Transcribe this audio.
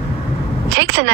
Take the